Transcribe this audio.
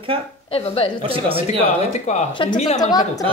E vabbè, tutte Forse va 24, 24. Il Milan manca tutto.